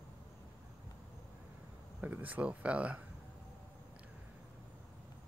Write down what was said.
Look at this little fella.